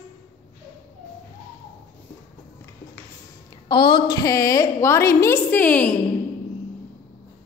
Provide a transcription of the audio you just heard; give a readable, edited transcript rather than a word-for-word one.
Okay, what is missing?